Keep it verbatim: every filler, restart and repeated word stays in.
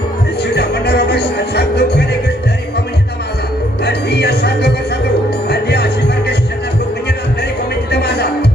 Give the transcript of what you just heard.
Sudah menerobos satu sekaligus dari pemain Cita Masa. Dia satu persatu. Dia si Marquez selaku penyerang dari pemain Cita Masa.